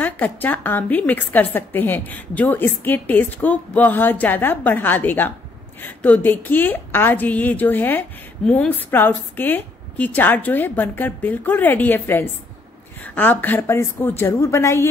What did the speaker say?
कच्चा आम भी मिक्स कर सकते हैं, जो इसके टेस्ट को बहुत ज़्यादा बढ़ा देगा। तो देखिए आज ये जो है मूंग स्प्राउट्स की चाट जो है बनकर बिल्कुल रेडी है फ्रेंड्स। आप घर पर इसको ज़रूर बनाइए।